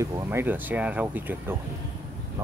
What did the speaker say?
Của máy rửa xe sau khi chuyển đổi.